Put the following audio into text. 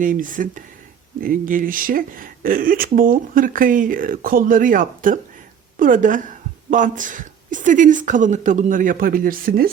Örneğimizin gelişi. 3 boğum hırkayı kolları yaptım. Burada bant, istediğiniz kalınlıkta bunları yapabilirsiniz.